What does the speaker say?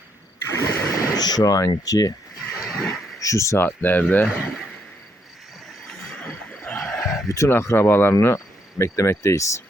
Şu anki şu saatlerde bütün akrabalarını beklemekteyiz.